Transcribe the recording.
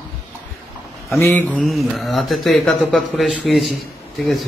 আমি ঘুম রাতে তো একাত ওকাত করে শুয়েছি, ঠিক আছে।